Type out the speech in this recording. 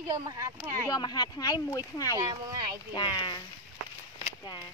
យកមហាថ្ងៃ យកមហាថ្ងៃមួយថ្ងៃ ចាមួយថ្ងៃទៀត ចាចា។